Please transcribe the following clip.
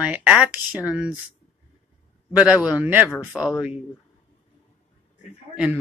My actions, but I will never follow you in.